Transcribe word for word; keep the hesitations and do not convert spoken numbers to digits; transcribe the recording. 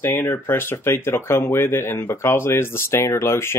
Standard presser feet that'll come with it, and because it is the standard low